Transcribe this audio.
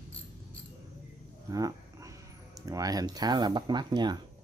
Đó. Ngoại hình khá là bắt mắt nha.